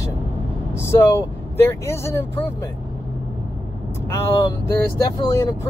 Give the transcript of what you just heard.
So there is an improvement. There is definitely an improvement.